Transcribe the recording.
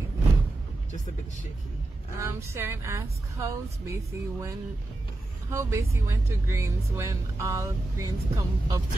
Just a bit shaky. Sharon asked, how Basie went to Greens when all greens come up to